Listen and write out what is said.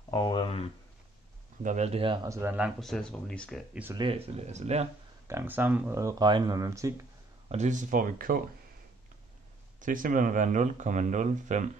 Og gør vi alt det her, og så er der en lang proces, hvor vi lige skal isolere, isolere, isolere, gange sammen og regne noget matematik. Og det så får vi k til simpelthen at være 0,05.